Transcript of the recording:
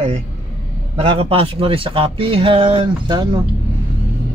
Eh. Nakakapasok na rin sa kapihan, sa ano.